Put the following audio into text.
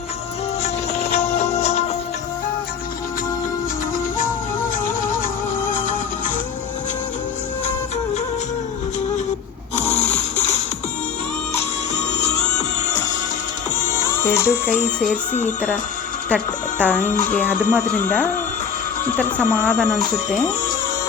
ಎರಡು ಕೈ ಸೇರಿಸಿ ಈ ಥರ ಹಿಂಗೆ ಅದುಮೋದ್ರಿಂದ ಒಂಥರ ಸಮಾಧಾನ ಅನಿಸುತ್ತೆ.